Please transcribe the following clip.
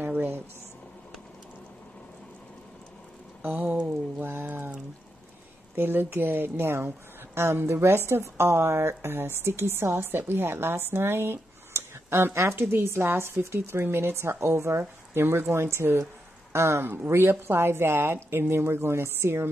Our ribs. Oh, wow. They look good. Now, the rest of our sticky sauce that we had last night, after these last 53 minutes are over, then we're going to reapply that, and then we're going to sear them.